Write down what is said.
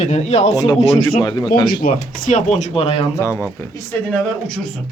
Ya alsın Onda boncuk uçursun. var değil mi? Boncuk var. Siyah boncuk var ayağında. Tamam. İstediğine ver uçursun.